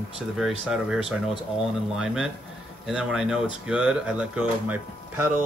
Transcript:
To the very side over here so I know it's all in alignment. And then when I know it's good, I let go of my pedal.